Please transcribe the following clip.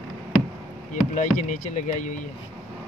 ये प्लाई के नीचे लगाई हुई है।